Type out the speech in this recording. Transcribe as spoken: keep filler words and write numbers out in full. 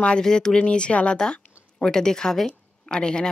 মাছ ভেজে তুলে নিয়েছি আলাদা, ওইটা দিয়ে খাবে। আর এখানে।